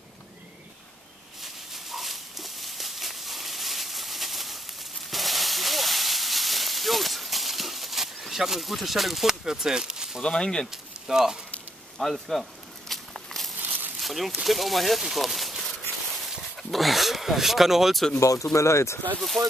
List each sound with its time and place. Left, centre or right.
1.4 s a sound: centre
5.1 s hiss: centre
10.2 s speech: centre
10.7 s speech: centre
12.0 s a sound: centre
13.6 s a sound: right
14.0 s speech: centre
16.7 s speech: centre
18.2 s speech: left
19.1 s speech: centre